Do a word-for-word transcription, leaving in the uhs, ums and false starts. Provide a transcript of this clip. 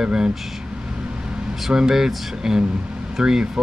Inch swim baits and three, four.